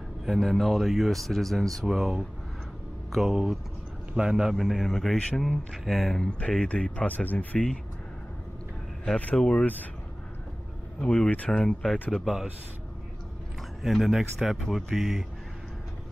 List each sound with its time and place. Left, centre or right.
0.2 s a man's voice: centre
9.0 s speech: centre
11.0 s speech: centre
13.9 s speech: centre